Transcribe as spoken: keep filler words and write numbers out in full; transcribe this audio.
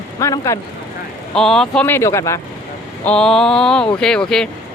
มานำกัน อ๋อพ่อแม่เดียวกันปะอ๋อโอเคโอเค